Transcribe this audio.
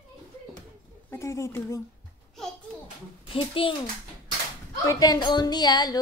What are they doing? Hitting. Hitting. Pretend only, ah. Look.